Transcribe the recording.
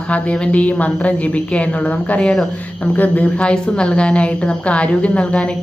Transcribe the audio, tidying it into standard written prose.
മഹാദേവന്റെ ഈ മന്ത്രം ജപിക്കുക എന്നുള്ളത്. നമുക്കറിയാലോ, നമുക്ക് ദീർഘായുസ് നൽകാനായിട്ട്, നമുക്ക് ആരോഗ്യം നൽകാനൊക്കെ.